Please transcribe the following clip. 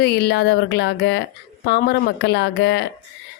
இல்லாதவர்களாக, பாமர மக்களாக.